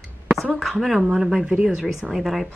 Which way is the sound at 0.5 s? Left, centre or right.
Centre.